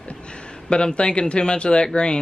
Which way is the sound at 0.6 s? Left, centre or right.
Left.